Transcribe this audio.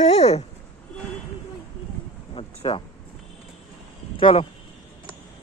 अच्छा चलो।